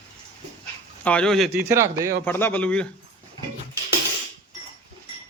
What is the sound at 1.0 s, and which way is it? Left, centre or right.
Speech, centre.